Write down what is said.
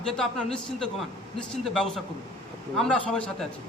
যেহেতু আপনারা নিশ্চিন্তে ঘুমান, নিশ্চিন্তে ব্যবসা করুন, আমরা সবাই সাথে আছি।